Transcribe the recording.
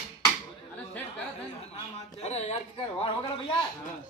अरे सेट करत है। अरे यार, किधर वार हो गया भैया? हाँ।